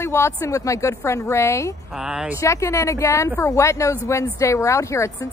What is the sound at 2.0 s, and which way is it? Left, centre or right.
Speech, centre.